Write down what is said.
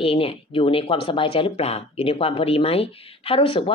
เองเนี่ยอยู่ในความสบายใจหรือเปล่า อยู่ในความพอดีไหม ถ้ารู้สึกว่า